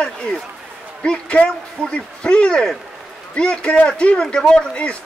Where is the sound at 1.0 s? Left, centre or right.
Centre.